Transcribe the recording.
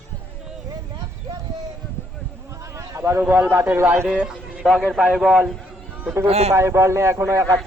আবারও বল মাঠের বাইরে, ডগের পায়ে বল, গুটি গুটি পায়ে বল নিয়ে এখনো।